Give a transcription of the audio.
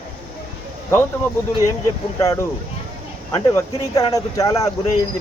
గౌతమ బుద్ధుడు ఏం చెప్పుంటాడు అంటే వక్రీకరణకు చాలా గురైంది.